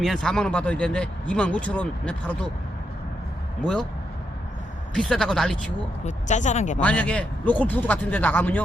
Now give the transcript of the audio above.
4만 원 받아야 되는데 25,000원에 팔아도 뭐요? 비싸다고 난리치고. 그리고 짜잘한 게 많아요. 만약에 로컬 푸드 같은 데 나가면요.